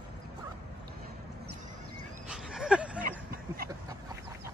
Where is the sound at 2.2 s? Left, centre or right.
Centre.